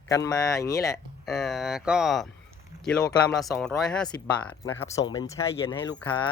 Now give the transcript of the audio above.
กันมาอย่างนี้แหละ ก็ กิโลกรัมละ 250 บาทนะครับ ส่งเป็นแช่เย็นให้ลูกค้า